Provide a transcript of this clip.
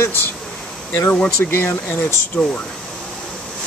Enter once again, and it's stored.